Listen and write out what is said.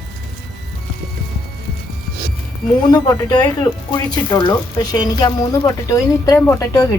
3 പൊട്ടറ്റോയെ കുഴിച്ചിട്ടുള്ളൂ. പക്ഷേ എനിക്ക് ആ 3 പൊട്ടറ്റോയിൽ നിന്ന് ഇത്രയും പൊട്ടറ്റോ കിട്ടി.